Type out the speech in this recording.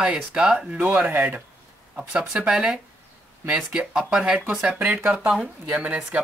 है इसका lower head. अब सबसे पहले मैं इसके अपर हेड को सेपरेट करता हूं। यह मैंने इसके।